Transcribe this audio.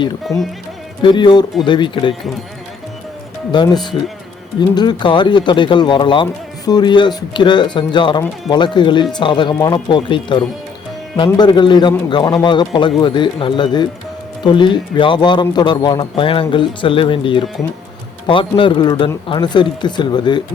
இருக்கும். பெரியோர் உதவி கிடைக்கும். தனுசு, இன்று காரிய தடைகள் வரலாம். சூரிய சுக்கிர சஞ்சாரம் வழக்குகளில் சாதகமான போக்கை தரும். நண்பர்களிடம் கவனமாக பழகுவது நல்லது. தொழில் வியாபாரம் தொடர்பான பயணங்கள் செல்ல வேண்டியிருக்கும். பார்ட்னர்களுடன் அனுசரித்து செல்வது.